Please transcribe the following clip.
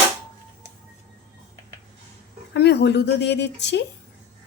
আমি হলুদও দিয়ে দিচ্ছি।